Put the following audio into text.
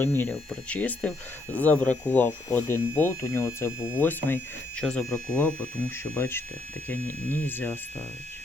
Проміряв, прочистив, забракував один болт, у нього це був восьмий. Що забракував? Тому що, бачите, таке нельзя ставити.